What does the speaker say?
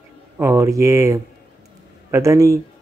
और ये पता नहीं।